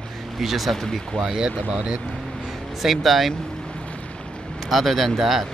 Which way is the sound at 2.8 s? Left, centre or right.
Centre.